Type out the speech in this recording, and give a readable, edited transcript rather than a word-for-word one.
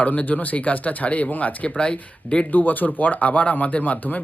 কারণের জন্য সেই কাজটা ছাড়ে এবং আজকে প্রায় 1.5-2 বছর পর আবার আমাদের মাধ্যমে।